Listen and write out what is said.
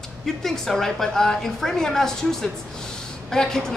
You'd think so, right? But in Framingham, Massachusetts, I got kicked in the